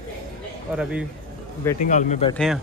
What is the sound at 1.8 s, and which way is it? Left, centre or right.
Speech, left.